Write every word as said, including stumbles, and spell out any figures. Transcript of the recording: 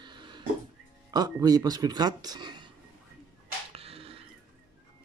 Ah, vous voyez pas ce que je gratte.